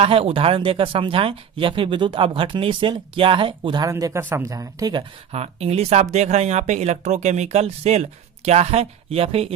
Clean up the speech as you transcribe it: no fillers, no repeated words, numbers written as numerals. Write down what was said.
है, उदाहरण देकर समझाएं, या फिर विद्युत अपघटनी सेल क्या है, उदाहरण देकर समझाएं। ठीक है, हाँ, इंग्लिश आप देख रहे हैं यहाँ पे इलेक्ट्रोकेमिकल सेल क्या है या फिर